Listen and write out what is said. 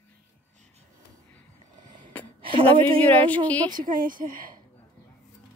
Dla Oby to nie było znowu wiewióreczki. Popsikanie się.